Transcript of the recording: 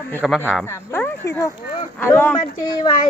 นี่ก็มะขาม ป้าทีโท ลงบัญชีไว้